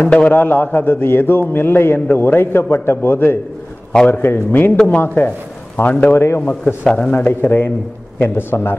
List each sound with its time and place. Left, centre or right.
0.0 s a man's voice: left
6.1 s a man's voice: left
6.6 s a man's voice: centre
7.1 s a man's voice: left